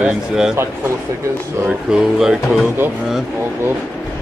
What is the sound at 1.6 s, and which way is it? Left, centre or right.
Speech, centre.